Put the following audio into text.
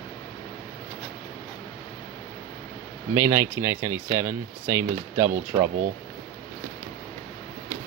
May 19, 1997, same as Double Trouble.